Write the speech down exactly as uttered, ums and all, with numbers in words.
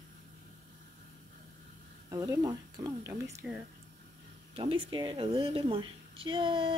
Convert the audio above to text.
A little bit more. Come on, don't be scared. Don't be scared. A little bit more. Just.